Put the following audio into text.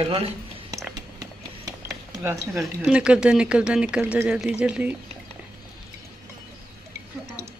निकल जा, निकल जा, निकल जा, जल्दी जल्दी।